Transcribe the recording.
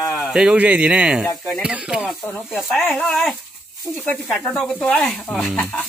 Thế dấu gì thì nè.